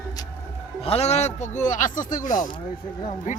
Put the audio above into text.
ভালো করে আস্তে আস্তে ঘুরাও।